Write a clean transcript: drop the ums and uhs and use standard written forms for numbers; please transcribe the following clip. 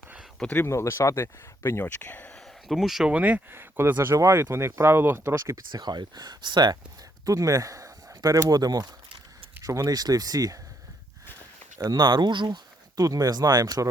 Потрібно лишати пеньочки. Тому що вони, коли заживають, вони, як правило, трошки підсихають. Все. Тут ми переводимо, щоб вони йшли всі наружу. Тут ми знаємо, що робити.